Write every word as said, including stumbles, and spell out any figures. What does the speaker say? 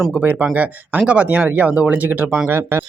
ரூமுக்கு போயிருப்பாங்க. அங்கே பார்த்தீங்கன்னா ரியா வந்து ஒளிஞ்சிக்கிட்டு இருப்பாங்க.